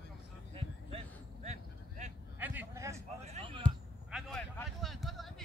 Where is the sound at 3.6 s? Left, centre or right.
Centre.